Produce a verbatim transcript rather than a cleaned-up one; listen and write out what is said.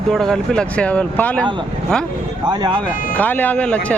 దూడ కలిపి లక్ష యాభై వేలు. పాలు ఆ? ఖాళీ యాభై. ఖాళీ యాభై లక్ష.